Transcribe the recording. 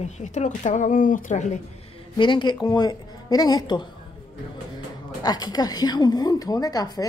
Esto es lo que estaba acabando de mostrarles. Miren que, como, miren esto. Aquí cabía un montón de café.